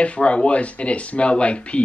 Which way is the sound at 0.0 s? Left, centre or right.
Left.